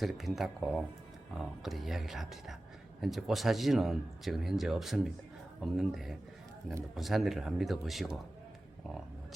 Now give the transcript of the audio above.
핀다고 그래 이야기를 합니다. 현재 꽃사진은 지금 현재 없습니다. 없는데 그냥 높은 산들을 한번 믿어보시고.